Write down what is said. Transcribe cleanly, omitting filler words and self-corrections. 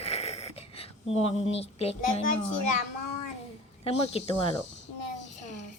งวงนิกเล็ก แล้วก็ น้อย ชิลามอน ๆทั้งหมดกี่ตัวลูก หนึ่งสอง